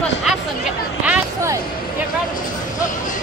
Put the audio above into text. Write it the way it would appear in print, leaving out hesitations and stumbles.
Ashlyn, get ready. Look.